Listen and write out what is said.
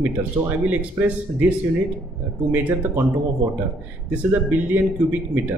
Meter. So I will express this unit to measure the quantum of water. This is a billion cubic meter.